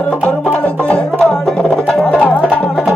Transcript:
பெருமாளுக்கு.